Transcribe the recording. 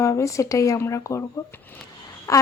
হবে সেটাই আমরা করব। আর।